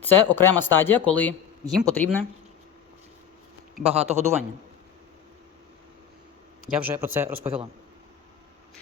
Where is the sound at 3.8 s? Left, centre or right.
Centre.